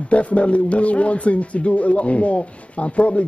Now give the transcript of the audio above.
Definitely will want him to do a lot more and probably.